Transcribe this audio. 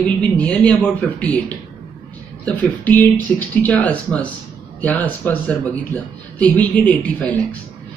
Will be nearly about 58. तर 58 60च्या आसपास, त्या आसपास जर बघितलं तर he will get 85 lakhs.